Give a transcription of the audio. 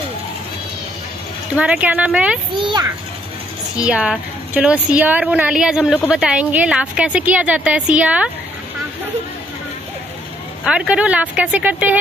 तुम्हारा क्या नाम है? सिया। सिया। चलो सिया और मोनाली आज हम लोग को बताएंगे लाफ कैसे किया जाता है। सिया और करो, लाफ कैसे करते हैं?